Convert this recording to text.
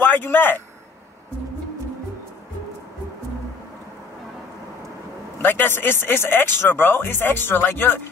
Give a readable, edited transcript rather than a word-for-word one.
Why are you mad? Like, it's extra, bro. It's extra. Like,